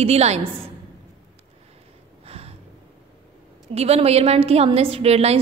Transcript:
सीधी lines, given measurement की हमने straight lines.